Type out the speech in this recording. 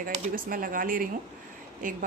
अभी बस मैं लगा ले रही हूँ एक बार।